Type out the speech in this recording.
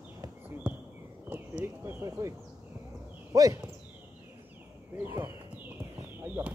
Sim. O peito, foi, foi, foi. Foi! Peito, ó. Aí, ó.